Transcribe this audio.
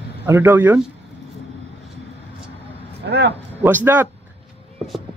Ano daw yun? Ano? What's that?